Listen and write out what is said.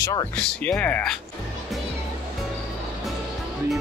Sharks, yeah. The